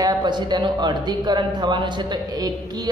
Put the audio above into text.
પછી તેનું અર્ધીકરણ થવાનું છે. તો એકી.